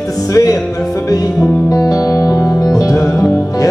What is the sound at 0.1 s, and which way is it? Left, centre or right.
Music, left.